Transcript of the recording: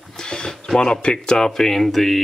It's one I picked up in the